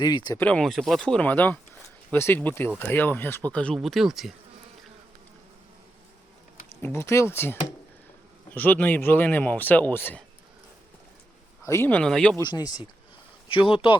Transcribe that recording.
Дивіться, прямо ось платформа, да? Висить бутилка. Я вам зараз покажу в бутилці. В бутилці жодної бджоли нема, все оси. А іменно на яблучний сік. Чого так?